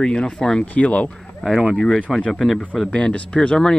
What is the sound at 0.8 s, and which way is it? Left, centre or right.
Speech, left.